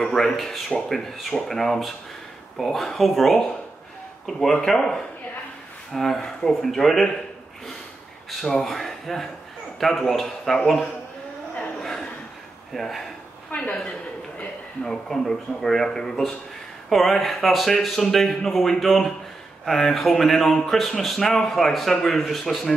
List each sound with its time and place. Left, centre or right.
0.0 s speech: centre
8.3 s speech: centre
11.8 s a sound: centre
12.7 s speech: centre
13.5 s a sound: left
14.9 s speech: centre